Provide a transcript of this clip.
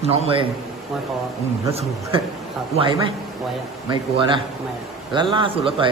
น้องเอง มวยคอ แล้วสูง ครับ ไหวไหม ไหวอะ ไม่กลัวนะ ไม่อะ และล่าสุดเราต่อย